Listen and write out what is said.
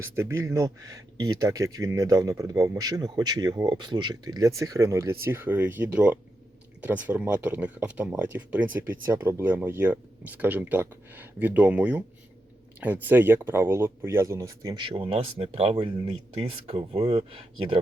Стабільно, і так як він недавно придбав машину, хоче його обслужити. Для цих Рено, для цих гідротрансформаторних автоматів, в принципі, ця проблема є, скажімо так, відомою. Це, як правило, пов'язано з тим, що у нас неправильний тиск в.